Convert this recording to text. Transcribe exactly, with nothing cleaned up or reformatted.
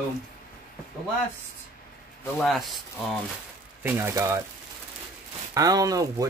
The last, the last, um, thing I got, I don't know what.